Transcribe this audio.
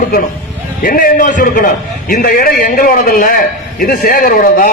கொடுக்கணும். என்ன என்ஓசி கொடுக்கணும்? இந்த இடம் எங்களோடது இல்ல, இது சேகரோடதா.